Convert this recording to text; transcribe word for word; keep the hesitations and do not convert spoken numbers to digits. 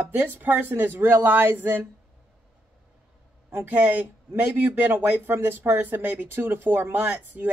This person is realizing, okay, maybe you've been away from this person maybe two to four months. You